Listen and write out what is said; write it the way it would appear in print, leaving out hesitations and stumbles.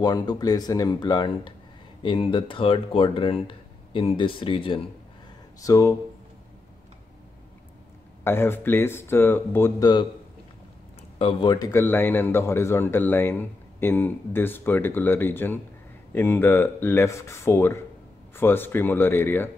Want to place an implant in the third quadrant in this region. So I have placed both the vertical line and the horizontal line in this particular region in the left 4 first premolar area.